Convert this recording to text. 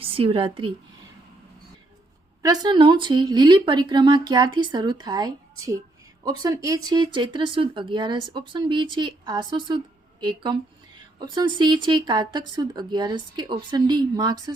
શિવરાત્રિ. પ્રશ્ન 9 છે, લીલી પરિક્રમા ક્યારથી શરૂ થાય છે? ઓપ્શન એ છે ચૈત્ર સુદ અગિયારસ, ઓપ્શન બી છે આસો સુદ એકમ, ઓપ્શન સી છે કારતક સુદ અગિયારસ કે ઓપ્શન ડી માઘ.